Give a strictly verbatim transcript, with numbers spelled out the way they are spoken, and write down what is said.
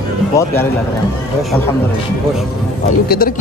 बहुत प्यारे लग रहे हैं अल्हम्दुलिल्लाह। और ये किधर की?